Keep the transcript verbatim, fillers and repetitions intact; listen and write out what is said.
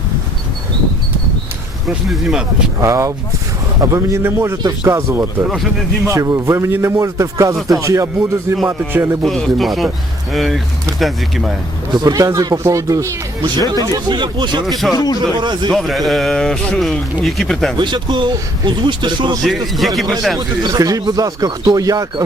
Прошу не знімати. А, а ви мені не можете вказувати. Прошу не знімати. Чи ви, ви мені не можете вказувати, чи я буду знімати, чи я не буду знімати. Хто, що, е, претензії які має? То претензії по поводу. Жителі? Біля площадки Ну, що? Добре, е, що, які претензії? Ви спочатку озвучте, що ви хочете сказати. Є- які претензії? Скажіть, будь ласка, хто як.